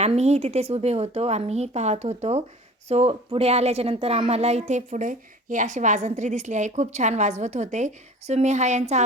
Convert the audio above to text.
आम्हीही तिथेच उभे होतो, आम्हीही पाहत होतो. सो पुढे आल्याच्या नंतर आम्हाला इथे पुढे हे अशी वाजंत्री दिसली आहे, खूप छान वाजवत होते. सो मी हा यांचा.